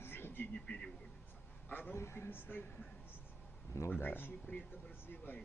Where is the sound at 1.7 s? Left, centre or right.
Left.